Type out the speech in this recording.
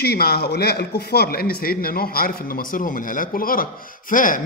مع هؤلاء الكفار، لأن سيدنا نوح عارف أن مصيرهم الهلاك والغرق.